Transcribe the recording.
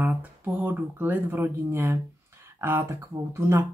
Pohodu, klid v rodině a takovou tu